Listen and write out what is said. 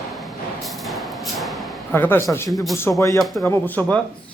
Arkadaşlar, şimdi bu sobayı yaptık ama bu soba